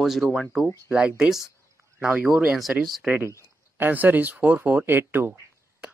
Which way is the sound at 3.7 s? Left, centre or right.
Right.